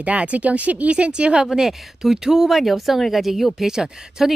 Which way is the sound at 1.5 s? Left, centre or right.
Centre.